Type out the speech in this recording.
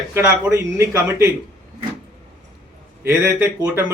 ఎక్కడా కూడా ఇన్ని కమిటీలు ఏదైతే కూటమి.